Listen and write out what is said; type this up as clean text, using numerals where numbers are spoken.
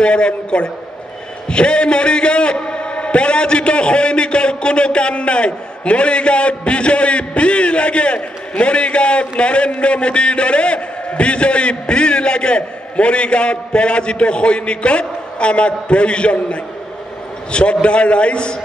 সোঁৱৰণ কৰে। সেই মৰিগাঁৱত পৰাজিত সৈনিকৰ কোনো কাম নাই। মৰিগাঁৱত বিজয়ী বীৰ লাগে। মৰিগাঁৱত নৰেন্দ্ৰ মোদীৰ দৰে বিজয়ী বীৰ লাগে। মৰিগাঁৱত পৰাজিত সৈনিকক আমাক প্ৰয়োজন নাই। শ্ৰদ্ধাৰ ৰাইজ।